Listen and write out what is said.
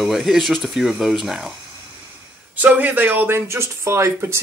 So here's just a few of those now. So here they are then, just 5 particular